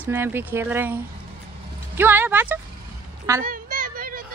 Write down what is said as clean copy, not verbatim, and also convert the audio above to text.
इसमें भी खेल रहे हैं। क्यों आया पाछो? हाल।